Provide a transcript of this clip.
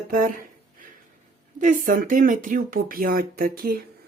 Тепер десь сантиметрів по 5 такі.